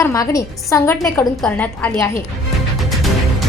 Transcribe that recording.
मागणी संघटनेकडून करण्यात आली आहे.